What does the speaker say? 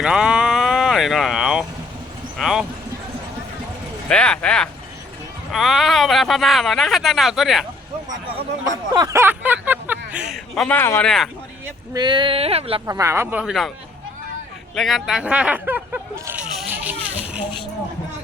เนาะนี่เนาะเอา เสียเสีย อ๋อไปแล้วพม่ามานั่งข้างตั้งดาวตัวเนี่ย พม่ามาเนี่ย มีรับพม่ามาเบอร์พี่น้อง แรงงานต่างชาติ